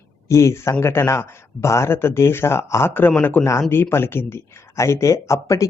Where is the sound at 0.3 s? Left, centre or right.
Left.